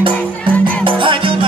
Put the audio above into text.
Hanya.